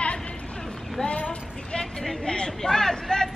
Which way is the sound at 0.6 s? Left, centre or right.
Centre.